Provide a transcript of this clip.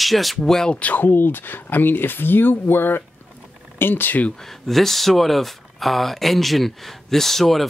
Just well tooled. I mean, if you were into this sort of engine, this sort of